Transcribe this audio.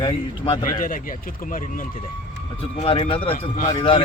ಇಷ್ಟು ಮಾತ್ರ. ಮೇಜರ್ ಆಗಿ ಅಚ್ಯುತ್ ಕುಮಾರ್ ಇನ್ನಂತಿದೆ. ಅಚ್ಯುತ್ ಕುಮಾರ್ ಏನಂದ್ರೆ ಅಚ್ಯುತ್ ಕುಮಾರ್ ಇದ್ದಾರೆ.